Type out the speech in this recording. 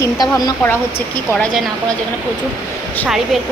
চিন্তা ভাবনা করা হচ্ছে কি করা যায় না করা যায়। এখানে প্রচুর শাড়ি বের।